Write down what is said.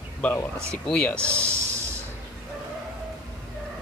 Bawang sibuyas.